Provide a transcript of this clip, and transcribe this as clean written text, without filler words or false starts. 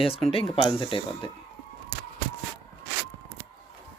చేసుకుంటే ఇంకా పాదం సెట్ అయిపోద్ది.